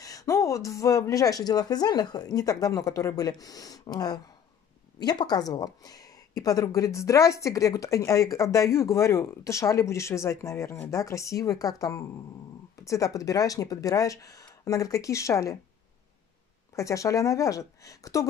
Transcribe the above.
Ну, вот в ближайших делах вязальных, не так давно, которые были, я показывала. И подруга говорит: здрасте. Я говорю, а я отдаю и говорю, ты шали будешь вязать, наверное, да, красивые, как там, цвета подбираешь, не подбираешь. Она говорит, какие шали? Хотя шали она вяжет. Кто